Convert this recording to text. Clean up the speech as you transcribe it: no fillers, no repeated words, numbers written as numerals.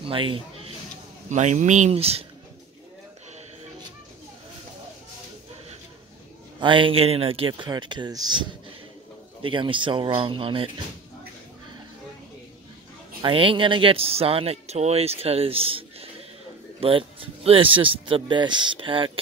My memes. I ain't getting a gift card because they got me so wrong on it. I ain't gonna get Sonic toys because, but this is the best pack.